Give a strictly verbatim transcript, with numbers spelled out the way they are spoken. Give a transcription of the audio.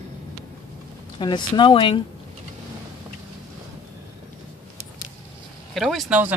And it's snowing. It always snows.